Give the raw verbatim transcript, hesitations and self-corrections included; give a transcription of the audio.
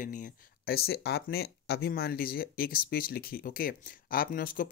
लेनी है। ऐसे आपने अभी मान लीजिए एक स्पीच लिखी, ओके, आपने उसको।